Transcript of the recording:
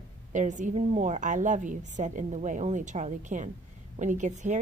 There's even more "I love you" said in the way only Charlie can. When he gets hairy.